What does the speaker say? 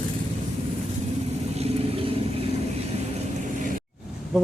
അപ്പോൾ